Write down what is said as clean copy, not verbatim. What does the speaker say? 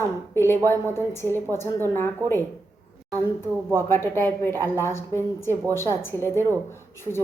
Play বয় মতন ছেলে পছন্দ না করে শান্ত বখাটে টাইপের আর লাস্ট বেঞ্চে বসা ছেলেদেরও সুযোগ।